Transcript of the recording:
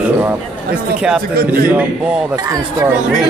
It's the captain's ball that's going to start a little.